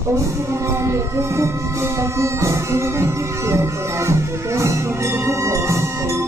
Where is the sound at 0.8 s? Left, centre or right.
Right.